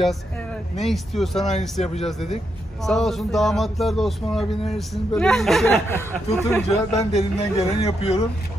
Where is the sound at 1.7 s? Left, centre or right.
Left.